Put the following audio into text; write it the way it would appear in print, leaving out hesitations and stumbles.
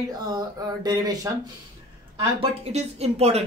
Derivation, but it is important.